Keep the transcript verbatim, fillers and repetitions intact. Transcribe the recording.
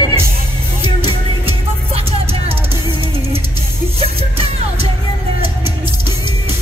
If you really gave a fuck about me, you shut your mouth and you let me speak.